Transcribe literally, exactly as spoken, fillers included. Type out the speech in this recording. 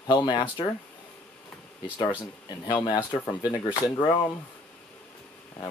Hellmaster. He stars in, in Hellmaster from Vinegar Syndrome. Uh,